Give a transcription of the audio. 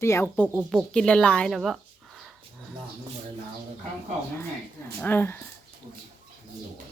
เตี้ยอุปุกอุปุกกินหลายๆนะบ่ น้ำมันบ่ได้หนาวแล้ว ข้าวเข้ามันใหญ่ เออ มันหลอย